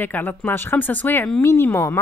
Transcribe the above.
على 12، 5 سوايع minimum.